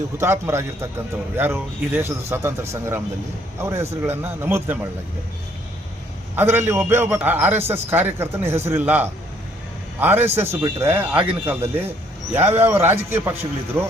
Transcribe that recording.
ಹುತಾತ್ಮರಾಗಿರ್ತಕ್ಕಂಥವ್ರು ಯಾರು ಈ ದೇಶದ ಸ್ವಾತಂತ್ರ್ಯ ಸಂಗ್ರಾಮದಲ್ಲಿ, ಅವರ ಹೆಸರುಗಳನ್ನು ನಮೂದನೆ ಮಾಡಲಾಗಿದೆ. ಅದರಲ್ಲಿ ಒಬ್ಬೇ ಒಬ್ಬ RSS ಕಾರ್ಯಕರ್ತನ ಹೆಸರಿಲ್ಲ. RSS ಬಿಟ್ಟರೆ ಆಗಿನ ಕಾಲದಲ್ಲಿ ಯಾವ್ಯಾವ ರಾಜಕೀಯ ಪಕ್ಷಗಳಿದ್ರು.